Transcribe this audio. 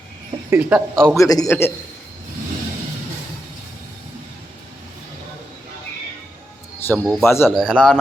हिला अवघड आहे गड्या. शंभू, बाज झालं ह्याला.